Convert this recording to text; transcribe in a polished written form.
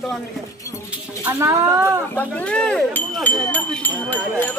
அண்ணா.